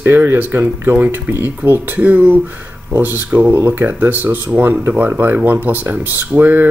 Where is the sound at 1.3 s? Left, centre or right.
Right.